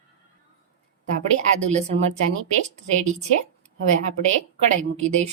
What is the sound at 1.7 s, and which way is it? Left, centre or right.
Speech, right.